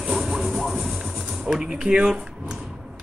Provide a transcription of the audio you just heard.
Oh, did you get killed?